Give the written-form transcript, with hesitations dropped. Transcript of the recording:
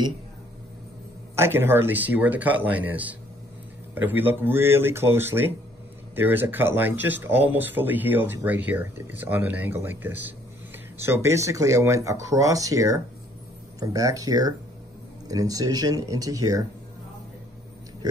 I can hardly see where the cut line is. But if we look really closely, there is a cut line just almost fully healed right here. It's on an angle like this. So basically I went across here, from back here, an incision into here.